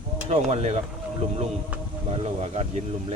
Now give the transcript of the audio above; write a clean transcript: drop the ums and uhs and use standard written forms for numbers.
2 วันเลยครับลมลงบ้านเราอากาศเย็นลมแ